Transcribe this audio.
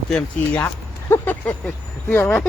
เตรียมจียักษ์ เสี่ยงไหม